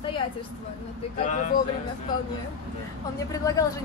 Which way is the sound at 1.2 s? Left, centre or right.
Centre.